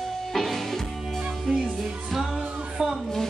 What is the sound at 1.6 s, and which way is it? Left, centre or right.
Music, centre.